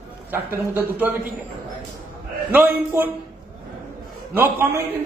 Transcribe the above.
চারটের মধ্যে দুটো meeting, no input, no comment.